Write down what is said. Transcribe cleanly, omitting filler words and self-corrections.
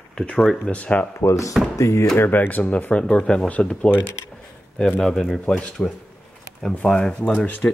Detroit mishap was the airbags in the front door panels had deployed. They have now been replaced with M5 leather stitch.